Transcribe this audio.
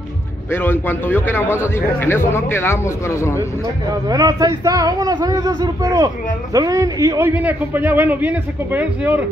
Pero en cuanto vio que eran falsas, dijo, en eso no quedamos, corazón. Bueno, hasta ahí está, vámonos, amigos de Surupero. Saludín, y hoy viene acompañado, bueno, viene acompañado el señor.